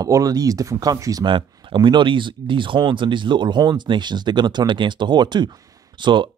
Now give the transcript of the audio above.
All of these different countries, man. And we know these horns and these little horns nations, they're going to turn against the whore too. So